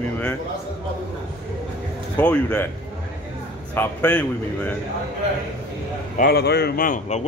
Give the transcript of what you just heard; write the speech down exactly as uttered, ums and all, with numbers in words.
Me, man. Told you that. Stop playing with me, man. Habla todavía, mi hermano. La